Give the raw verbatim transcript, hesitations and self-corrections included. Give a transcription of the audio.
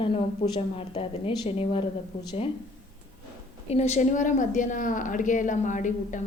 ನಾನು ಪೂಜೆ ಮಾಡ್ತಾಯಿದ್ದೀನಿ, ಶನಿವಾರದ ಪೂಜೆ. ಇನ್ನು ಶನಿವಾರ ಮಧ್ಯಾಹ್ನ ಅಡುಗೆ ಎಲ್ಲ ಮಾಡಿ ಊಟ.